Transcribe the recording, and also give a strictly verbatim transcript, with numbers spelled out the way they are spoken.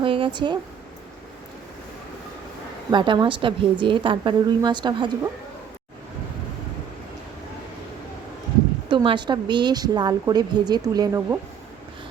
হয়ে গেছে। বাটা মাছটা ভেজে তারপরে রুই মাছটা ভাজবো। তো মাছটা বেশ লাল করে ভেজে তুলে নেবো।